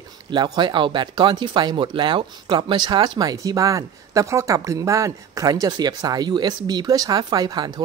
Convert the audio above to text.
แล้วค่อยเอาแบตก้อนที่ไฟหมดแล้ว กลับมาชาร์จใหม่ที่บ้าน แต่พอกลับถึงบ้าน ครั้นจะเสียบสาย USB เพื่อชาร์จไฟผ่านโท